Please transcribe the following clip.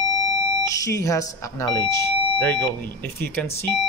She has acknowledged. There you go. If you can see,